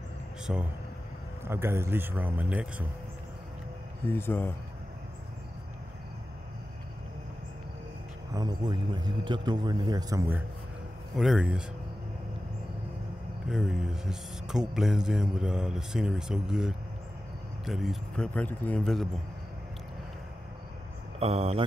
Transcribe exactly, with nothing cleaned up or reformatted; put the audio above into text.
So I've got his leash around my neck, so he's, uh, I don't know where he went. He ducked over into there somewhere. Oh, there he is. There he is. His coat blends in with, uh, the scenery so good that he's pr- practically invisible. Uh, like